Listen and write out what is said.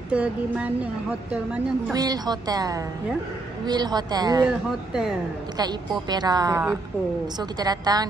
Kita di mana? Hotel mana entah? Will Hotel. Ya. Will Hotel. Will Hotel. Dekat Ipoh, Perak. Dekat Ipoh. So kita datang.